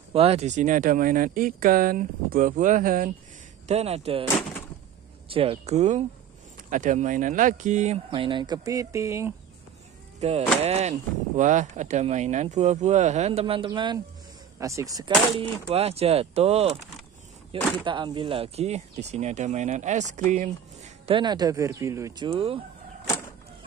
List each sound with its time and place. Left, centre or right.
0.1 s speech: right
5.3 s speech: right
10.2 s speech: right